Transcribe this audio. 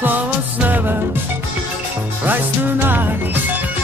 Lovers never rise tonight.